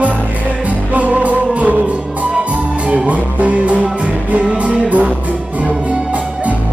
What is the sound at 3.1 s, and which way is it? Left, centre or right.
Music, right.